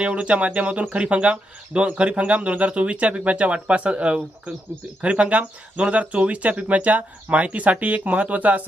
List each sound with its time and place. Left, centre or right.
0.0 s speech: right